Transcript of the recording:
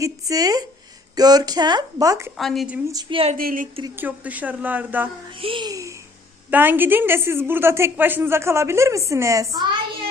Gitti. Görkem bak anneciğim, hiçbir yerde elektrik yok dışarılarda. Hii. Ben gideyim de siz burada tek başınıza kalabilir misiniz? Hayır.